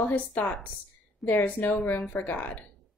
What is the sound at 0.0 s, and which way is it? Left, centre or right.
A woman's voice, centre.